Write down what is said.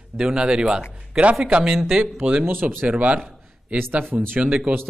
De una derivada. Gráficamente podemos observar esta función de costo.